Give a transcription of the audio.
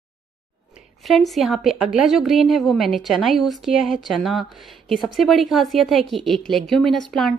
Friends, यहाँ पे अगला जो ग्रेन है वो मैंने चना यूज़ किया है। चना की सबसे बड़ी खासियत है कि एक लेग्यूमिनस प्लांट।